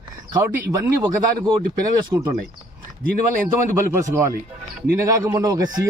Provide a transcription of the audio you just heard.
కాబట్టి ఇవన్నీ ఒకదానికొకటి పెనవేసుకుంటున్నాయి. దీనివల్ల ఎంతమంది బలిపరుచుకోవాలి. నిన్నగాక మొన్న ఒక